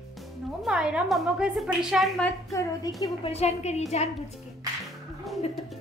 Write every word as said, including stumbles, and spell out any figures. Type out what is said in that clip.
No Myra, मम्मा को ऐसे परेशान मत करो। देखिए वो परेशान करिए जानबूझ के।